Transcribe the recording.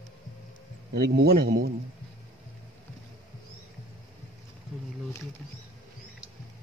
នេះកមួនណាកមួន លើទៀត។